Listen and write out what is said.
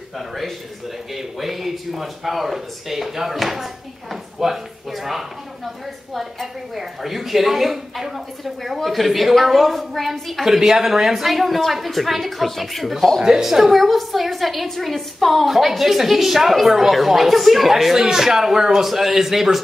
Federation is that it gave way too much power to the state government. Thank God What? What's wrong? I don't know. There is blood everywhere. Are you kidding me? I don't know. Is it a werewolf? Could it be the werewolf? Evan Ramsey? Could it be Evan Ramsey? I don't know. I've been trying to call Dixon. But Call Dixon. The werewolf slayer's not answering his phone. Call Dixon. He shot a werewolf once. Actually, he shot a werewolf, his neighbor's